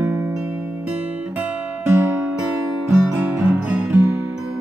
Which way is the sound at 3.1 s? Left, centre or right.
Right.